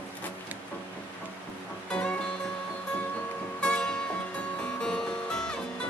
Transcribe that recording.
(no speech)